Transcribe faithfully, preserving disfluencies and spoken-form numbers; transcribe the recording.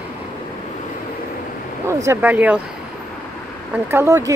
Он заболел онкологией.